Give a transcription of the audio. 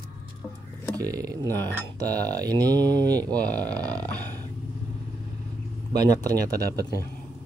Oke, nah ini wah banyak ternyata dapatnya.